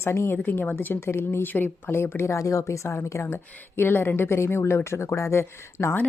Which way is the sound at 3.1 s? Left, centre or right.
Left.